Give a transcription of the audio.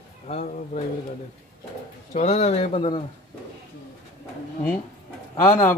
آہ پرائیویٹ کڈھ۔ 14 دا ویکھ، 15 دا۔ آہ ناپ۔